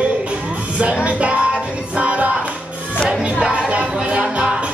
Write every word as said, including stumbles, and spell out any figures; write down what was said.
Zay mitady ny tsara, zay mitady hafanana.